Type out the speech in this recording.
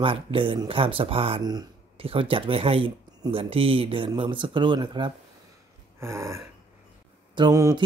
มารถเดินข้ามสะพานที่เขาจัดไว้ให้เหมือนที่เดินเมื่อสักครู่นะครับ ตรงที่